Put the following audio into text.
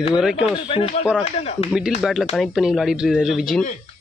இது வரைக்கும் சூப்பராக மிடில் பேட்டில் கனெக்ட் பண்ணி விளையாடிட்டு இருக்காரு விஜின்.